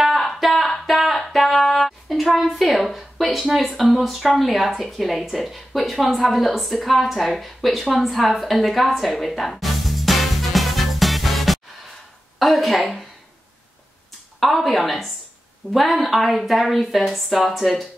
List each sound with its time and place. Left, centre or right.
0.1 s a sound: centre
3.9 s a woman's voice: centre
14.4 s a woman's voice: centre